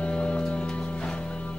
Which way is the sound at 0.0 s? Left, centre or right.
Left.